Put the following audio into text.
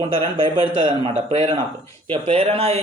ఉంటారని భయపెడుతుంది అనమాట ప్రేరణకు. ఇక ప్రేరణ.